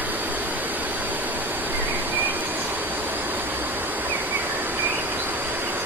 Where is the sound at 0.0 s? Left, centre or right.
Right.